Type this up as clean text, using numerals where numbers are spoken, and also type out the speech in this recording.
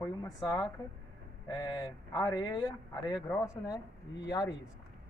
Foi uma saca, areia, areia grossa, né? E arisco.